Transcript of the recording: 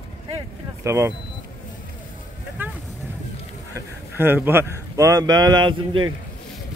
Evet, kilosu. Tamam. Bana lazım değil.